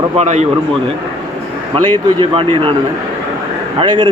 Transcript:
புறப்பாடாகி வரும்போது மலையத்துவஜ பாண்டியனானவன் அழகர்.